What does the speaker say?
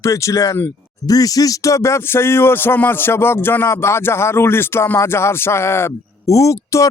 পেয়েছিলেন বিশিষ্ট ব্যবসায়ী ও সমাজসেবক জনাব আজাহারুল ইসলাম আজাহার সাহেব। উক্ত।